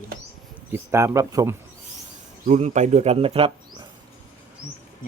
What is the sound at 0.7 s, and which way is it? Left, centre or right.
Speech, centre.